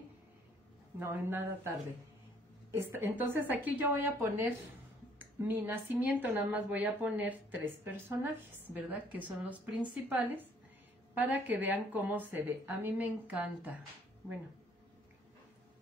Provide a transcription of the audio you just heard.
No es nada tarde. Entonces aquí yo voy a poner mi nacimiento, nada más voy a poner tres personajes, ¿verdad? Que son los principales, para que vean cómo se ve. A mí me encanta. Bueno.